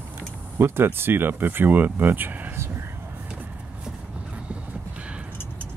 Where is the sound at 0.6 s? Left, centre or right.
Right.